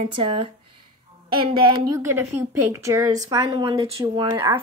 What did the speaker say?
And then you get a few pictures, find the one that you want. I